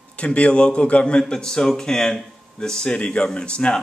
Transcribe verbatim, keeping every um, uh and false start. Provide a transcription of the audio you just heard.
can be a local government, but so can the city governments. Now,